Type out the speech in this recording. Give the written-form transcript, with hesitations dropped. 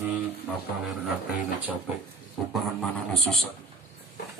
Mapaler hate nu capek, upahan manah nu susah.